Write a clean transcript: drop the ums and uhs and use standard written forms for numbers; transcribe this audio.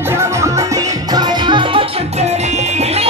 जवानी कयामत तेरी।